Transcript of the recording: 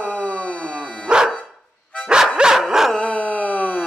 (no speech)